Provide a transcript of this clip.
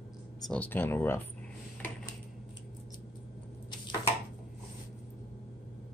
So it's kind of rough.